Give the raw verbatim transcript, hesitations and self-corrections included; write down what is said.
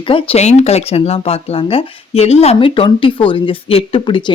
Chain கலெக்ஷன்லாம் பார்க்கலாங்க. எல்லாமே twenty four inches, எட்டு பிடி.